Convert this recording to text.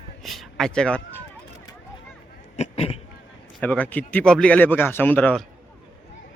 आजच्या गावात. हे बघा, किती पब्लिक आले बघा समुद्रावर.